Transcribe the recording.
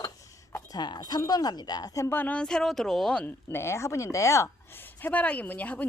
자, 3번 갑니다. 3번은 새로 들어온 네, 화분인데요. 해바라기 무늬 화분.